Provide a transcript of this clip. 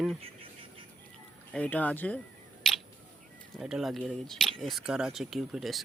এটা আছে, এটা লাগিয়ে রেখেছি। এসকার আছে, কিউপিড।